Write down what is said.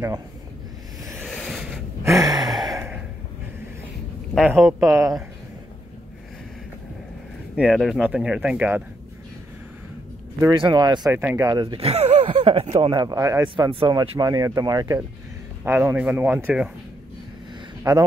No. I hope, yeah, there's nothing here. Thank God. The reason why I say thank God is because I don't have, I spend so much money at the market. I don't even want to. I don't